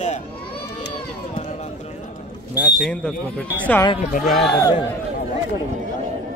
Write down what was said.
Match అయిన తర్వాత పెట్టి ఆడట్లు.